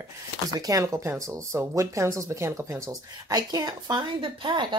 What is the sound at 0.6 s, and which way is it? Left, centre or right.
Speech, right.